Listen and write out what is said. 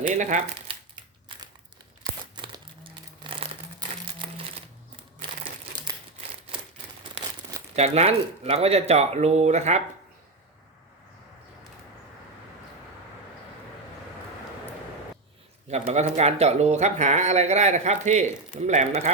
นี้นะครับ จากนั้นเราก็จะเจาะรูนะครับ ครับเราก็ทำการเจาะรูครับหาอะไรก็ได้นะครับที่น้ำแหลมนะครับ